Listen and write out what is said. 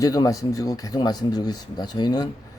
어제도 말씀드리고 계속 말씀드리고 있습니다. 저희는